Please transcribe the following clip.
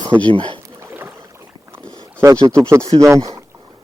Wchodzimy. Słuchajcie, tu przed chwilą.